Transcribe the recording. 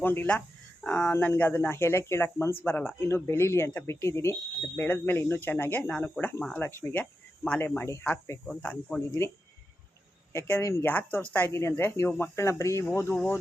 ಕೊಂಡಿಲ್ಲ. ನನಗೆ ಅದನ್ನು ಎಲೆ ಕೀಳಕ್ಕೆ ಮನ್ಸು ಬರೋಲ್ಲ. ಇನ್ನೂ ಬೆಳೀಲಿ ಅಂತ ಬಿಟ್ಟಿದ್ದೀನಿ. ಅದು ಬೆಳೆದ ಮೇಲೆ ಇನ್ನೂ ಚೆನ್ನಾಗಿ ನಾನು ಕೂಡ ಮಹಾಲಕ್ಷ್ಮಿಗೆ ಮಾಲೆ ಮಾಡಿ ಹಾಕಬೇಕು ಅಂತ ಅಂದ್ಕೊಂಡಿದ್ದೀನಿ. ಯಾಕೆಂದರೆ ನಿಮ್ಗೆ ಯಾಕೆ ತೋರಿಸ್ತಾ ಇದ್ದೀನಿ ಅಂದರೆ, ನೀವು ಮಕ್ಕಳನ್ನ ಬರೀ ಓದು ಓದು.